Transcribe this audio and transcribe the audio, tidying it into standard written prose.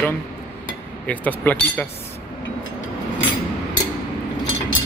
Estas plaquitas.